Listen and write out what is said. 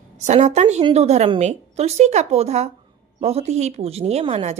सनातन हिंदू धर्म में तुलसी का पौधा बहुत ही पूजनीय माना।